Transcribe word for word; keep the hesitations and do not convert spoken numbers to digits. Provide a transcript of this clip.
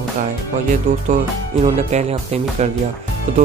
होता है और ये दोस्तों इन्होंने पहले हफ्ते में कर दिया। तो।